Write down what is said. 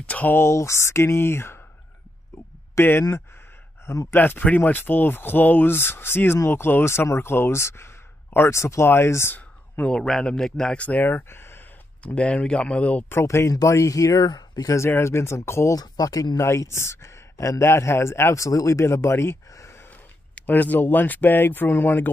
Tall, skinny bin. That's pretty much full of clothes, seasonal clothes, summer clothes, art supplies, little random knickknacks there. And then we got my little propane buddy heater, because there has been some cold fucking nights, and that has absolutely been a buddy. There's a little lunch bag for when we want to go.